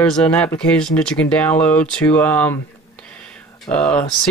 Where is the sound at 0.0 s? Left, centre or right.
Centre.